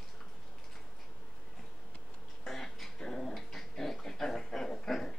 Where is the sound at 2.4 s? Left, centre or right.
Centre.